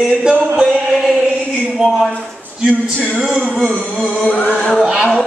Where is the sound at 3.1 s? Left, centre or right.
Right.